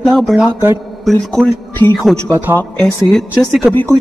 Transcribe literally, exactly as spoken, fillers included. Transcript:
इतना बड़ा कट बिल्कुल ठीक हो चुका था, ऐसे जैसे कभी कोई।